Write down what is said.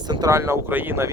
Центральна Україна.